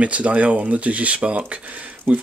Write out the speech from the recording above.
Limited I/O on the DigiSpark. We've